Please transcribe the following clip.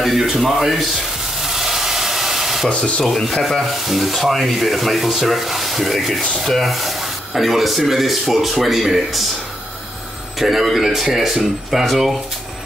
Add in your tomatoes, plus the salt and pepper and a tiny bit of maple syrup. Give it a good stir. And you want to simmer this for 20 minutes. Okay, now we're going to tear some basil.